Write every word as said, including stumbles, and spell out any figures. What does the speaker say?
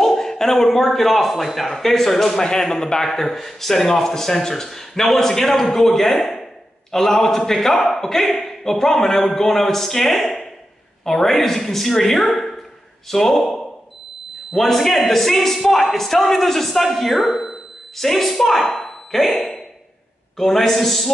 And I would mark it off like that, okay? Sorry, that was my hand on the back there, setting off the sensors. Now, once again, I would go again, allow it to pick up, okay? No problem. And I would go and I would scan, all right, as you can see right here. So, once again, the same spot. It's telling me there's a stud here, same spot, okay? Go nice and slow.